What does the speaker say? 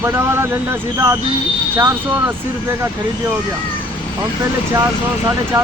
बड़ा वाला झंडा सीधा अभी 480 रुपये का खरीदी हो गया। हम पहले 400, 450।